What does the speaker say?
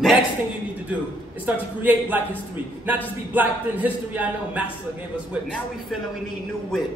Next thing you need to do is start to create black history. Not just be black then history. I know Massa gave us whips. Now we feeling we need new whip.